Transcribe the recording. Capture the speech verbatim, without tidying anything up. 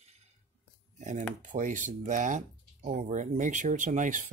And then place that over it and make sure it's a nice fit.